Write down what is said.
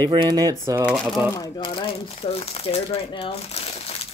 In it, so about. Oh my god, I am so scared right now.